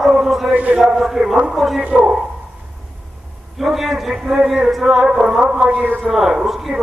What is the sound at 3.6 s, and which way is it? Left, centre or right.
A man's voice, centre.